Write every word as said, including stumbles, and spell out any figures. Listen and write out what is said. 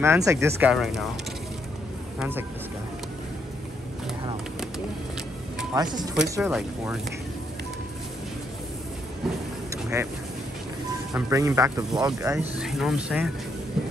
Man's like this guy right now. Man's like this guy. Yeah, hello. Why is this Twizzler like orange? Okay. I'm bringing back the vlog, guys. You know what I'm saying?